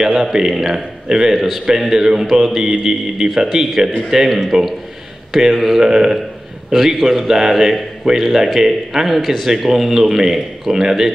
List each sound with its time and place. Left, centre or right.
0.0 s a man's voice: centre
1.3 s a man's voice: centre